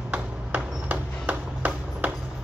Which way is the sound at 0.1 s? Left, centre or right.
Centre.